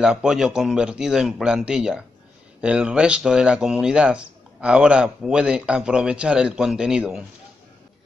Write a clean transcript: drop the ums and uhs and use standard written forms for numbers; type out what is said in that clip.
Apoyo convertido en plantilla. El resto de la comunidad ahora puede aprovechar el contenido.